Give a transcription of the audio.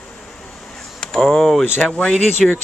Oh, is that why it is you're